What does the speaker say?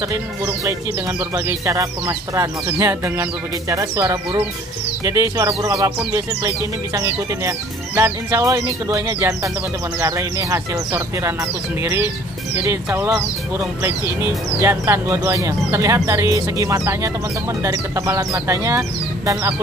Burung pleci dengan berbagai cara pemasteran, maksudnya dengan berbagai cara suara burung. Jadi suara burung apapun biasanya pleci ini bisa ngikutin ya. Dan insya Allah ini keduanya jantan teman-teman, karena ini hasil sortiran aku sendiri. Jadi insya Allah burung pleci ini jantan dua-duanya. Terlihat dari segi matanya teman-teman, dari ketebalan matanya. Dan aku